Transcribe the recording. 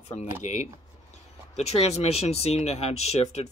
From the gate. The transmission seemed to have shifted.